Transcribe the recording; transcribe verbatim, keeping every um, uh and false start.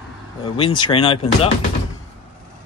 The windscreen opens up.